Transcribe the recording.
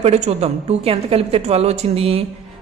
చూద్దాం. 2కి ఎంత కలిపితే 12 వచ్చింది?